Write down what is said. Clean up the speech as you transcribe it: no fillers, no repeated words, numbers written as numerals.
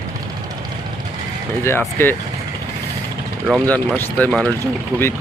এই যে আজকে রমজান মাস, তাই মানুষজন খুবই।